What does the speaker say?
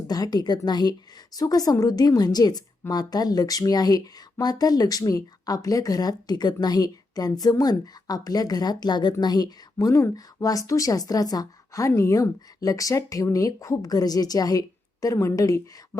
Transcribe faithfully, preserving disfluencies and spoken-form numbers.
सुद्धा टिकत नाही. सुख समृद्धी म्हणजेच माता लक्ष्मी आहे. माता लक्ष्मी आपल्या घरात टिकत नाही, त्यांचं मन आपल्या घरात लागत नाही. म्हणून वास्तुशास्त्राचा हा नियम लक्षात ठेवणे खूप गरजेचे आहे. तर मंडळी.